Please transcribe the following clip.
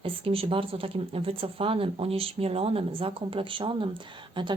Z kimś bardzo takim wycofanym, onieśmielonym, zakompleksionym, tak.